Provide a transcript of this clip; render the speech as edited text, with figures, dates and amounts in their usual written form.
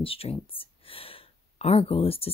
Constraints. Our goal is to